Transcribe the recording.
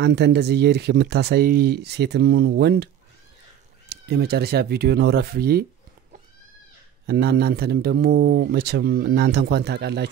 አንተ እንደዚህ እየሄድክ የምታሳይ ሴትም ሁን ወንድ የመጨረሻ ቪዲዮ ነው ረፍ ብዬ እና እናንተንም ደግሞ መቼም እናንተ እንኳን ታውቃላችሁ።